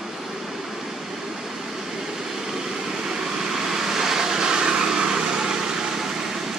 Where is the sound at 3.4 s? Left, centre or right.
Centre.